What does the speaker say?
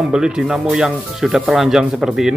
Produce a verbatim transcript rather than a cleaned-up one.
Membeli dinamo yang sudah telanjang seperti ini.